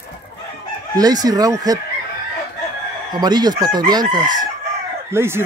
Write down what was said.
Lazy Roundhead, amarillos patas blancas. Lazy.